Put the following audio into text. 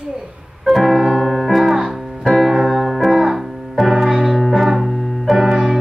2 2 2 2。